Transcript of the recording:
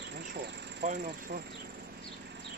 Ну що, файно все.